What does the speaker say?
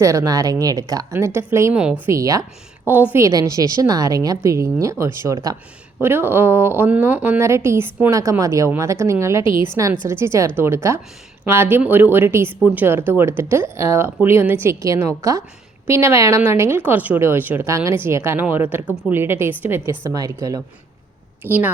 ചെറുനാരങ്ങ എടുക്കുക. എന്നിട്ട് ഫ്ലെയിം ഓഫ് ചെയ്യുക. ഓഫ് ചെയ്തതിന് ശേഷം നാരങ്ങ പിഴിഞ്ഞ് ഒഴിച്ചു കൊടുക്കാം. ഒരു 1-1.5 ടീസ്പൂണൊക്കെ മതിയാവും. അതൊക്കെ നിങ്ങളുടെ ടേസ്റ്റിനനുസരിച്ച് ചേർത്ത് കൊടുക്കുക. ആദ്യം ഒരു ടീസ്പൂൺ ചേർത്ത് കൊടുത്തിട്ട് പുളി ഒന്ന് ചെക്ക് ചെയ്യാൻ നോക്കുക. പിന്നെ വേണമെന്നുണ്ടെങ്കിൽ കുറച്ചുകൂടി ഒഴിച്ചു കൊടുക്കുക. അങ്ങനെ ചെയ്യുക, കാരണം ഓരോരുത്തർക്കും പുളിയുടെ ടേസ്റ്റ് വ്യത്യസ്തമായിരിക്കുമല്ലോ. ഈ